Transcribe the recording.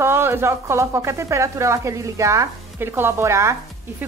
Eu jogo, coloco qualquer temperatura lá que ele ligar, que ele colaborar, e fico